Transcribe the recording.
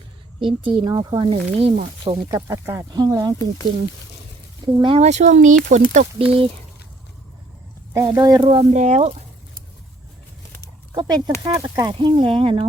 ลิ้นจี่นพ1นี่เหมาะสมกับอากาศแห้งแล้งจริงๆ ถึงแม้ว่าช่วงนี้ฝนตกดี แต่โดยรวมแล้ว ก็เป็นสภาพอากาศแห้งแล้งอะเนาะ